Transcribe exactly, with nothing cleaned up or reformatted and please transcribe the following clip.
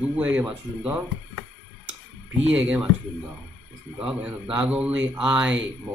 누구에게 맞춰준다? B에게 맞춰준다. 됐습니까? 그래서 not only I 뭐.